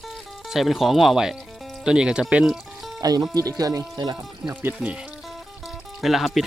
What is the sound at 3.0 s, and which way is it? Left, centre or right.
Speech, right.